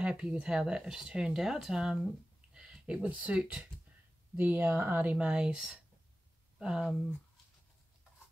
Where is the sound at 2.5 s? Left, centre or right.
Centre.